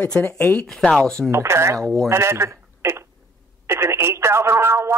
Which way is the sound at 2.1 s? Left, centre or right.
Right.